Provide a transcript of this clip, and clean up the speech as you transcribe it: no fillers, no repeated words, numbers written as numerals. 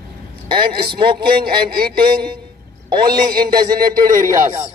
And smoking and eating only in designated areas.